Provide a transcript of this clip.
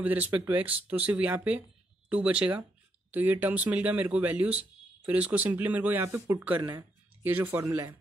With respect to x, तो सिर्फ यहाँ पे 2 बचेगा। तो ये टर्म्स मिल गया मेरे को वैल्यूज़। फिर इसको सिंपली मेरे को यहाँ पे पुट करना है, ये जो फॉर्मूला है।